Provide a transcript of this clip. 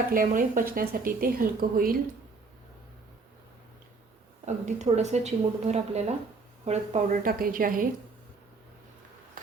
टाकल्यामुळे पचनासाठी ते हलकं होईल. अगदी थोडंसं चिमूटभर आपल्याला हळद पावडर टाकायची आहे.